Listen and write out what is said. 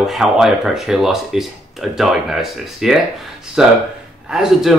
How I approach hair loss is a diagnosis, yeah? So as a